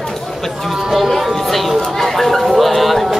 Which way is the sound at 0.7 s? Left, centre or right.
Centre.